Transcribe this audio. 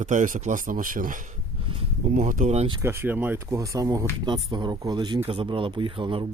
Катаюся, класна машина. У мого товаранчика, що я маю такого самого 15-го року, але жінка забрала, поїхала на роботу.